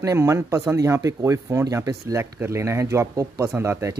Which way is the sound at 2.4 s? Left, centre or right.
Right.